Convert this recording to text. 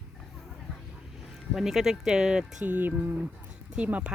วันนี้ก็จะเจอทีมที่มาพัก